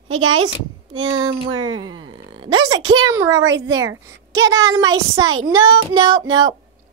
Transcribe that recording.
Hey guys, there's a camera right there. Get out of my sight. Nope, nope, nope.